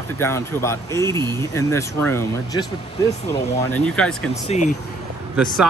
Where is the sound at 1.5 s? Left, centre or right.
Centre.